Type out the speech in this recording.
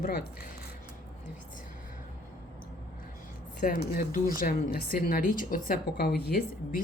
Брати. Дивіться. Це дуже сильна річ. Оце поки є.